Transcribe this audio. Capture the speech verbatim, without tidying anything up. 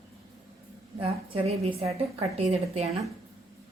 ഇതാ ചെറിയ പീസായിട്ട് കട്ട് ചെയ്തെടുത്തതാണ്.